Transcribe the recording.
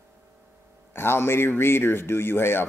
How many readers do you have?